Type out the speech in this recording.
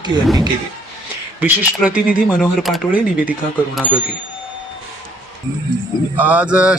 यांनी केले. विशेष प्रतिनिधी मनोहर पाटोळे, निवेदिका करुणा गगे. आज.